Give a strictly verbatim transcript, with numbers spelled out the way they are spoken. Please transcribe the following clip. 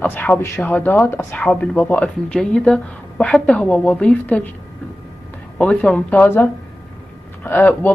أصحاب الشهادات، أصحاب الوظائف الجيدة، وحتى هو وظيفته وظيفة ممتازة.